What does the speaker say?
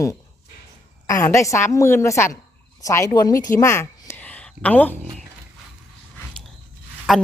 ได้ 30,000 ว่าซั่น สายด่วนมีที่มา เอา